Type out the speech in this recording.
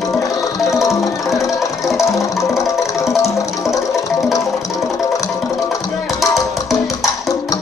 (no speech)